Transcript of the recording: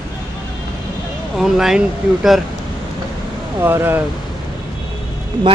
Online tutor और।